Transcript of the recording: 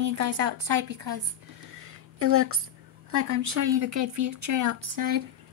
You guys outside because it looks like I'm showing you the good future outside.